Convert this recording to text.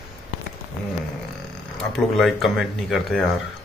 आप लोग like comment नहीं करते यार।